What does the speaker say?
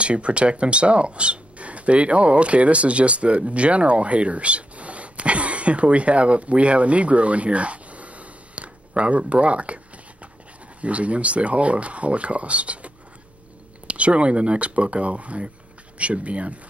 To protect themselves. Oh, okay, this is just the general haters. We have a Negro in here. Robert Brock. He was against the Holocaust. Certainly the next book I should be in.